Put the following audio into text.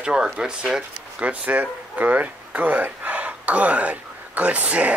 Door. Good sit. Good sit. Good. Good. Good. Good sit.